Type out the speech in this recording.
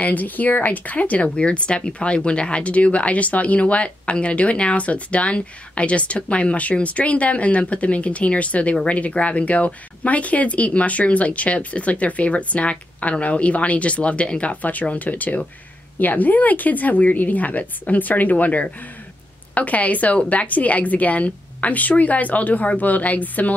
And here I kind of did a weird step you probably wouldn't have had to do, but I just thought, you know what, I'm gonna do it now so it's done. I just took my mushrooms, drained them, and then put them in containers so they were ready to grab and go. My kids eat mushrooms like chips. It's like their favorite snack. I don't know, Evoni just loved it and got Fletcher onto it too. Yeah, maybe my kids have weird eating habits. I'm starting to wonder. Okay, so back to the eggs again. I'm sure you guys all do hard-boiled eggs similar.